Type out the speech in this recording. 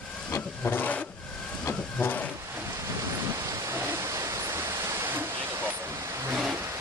Linkerkoffer.